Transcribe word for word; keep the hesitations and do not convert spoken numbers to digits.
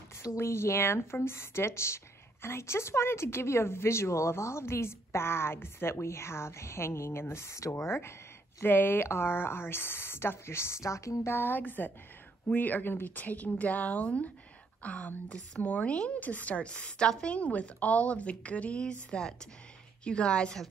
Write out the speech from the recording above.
It's Leanne from Stitch, and I just wanted to give you a visual of all of these bags that we have hanging in the store. They are our Stuff Your Stocking bags that we are gonna be taking down um, this morning to start stuffing with all of the goodies that you guys have